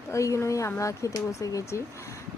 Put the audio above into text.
ওইগুলোই আমরা খেতে বসে গেছি।